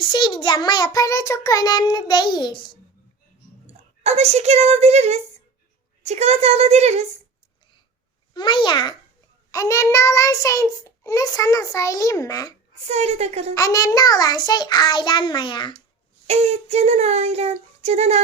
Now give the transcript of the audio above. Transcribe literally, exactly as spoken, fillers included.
Bir şey diyeceğim Maya, para çok önemli değil. Ama şeker alabiliriz. Çikolata alabiliriz. Maya, önemli olan şey ne sana söyleyeyim mi? Söyle bakalım. Önemli olan şey ailen Maya. Evet, canın ailen. Canın.